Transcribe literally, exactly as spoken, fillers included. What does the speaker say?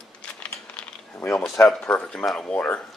And we almost have the perfect amount of water.